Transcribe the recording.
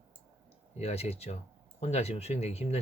이해가시겠죠? 혼자 하시면 수익 내기 힘든.